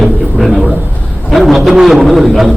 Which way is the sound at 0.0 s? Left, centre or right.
Centre.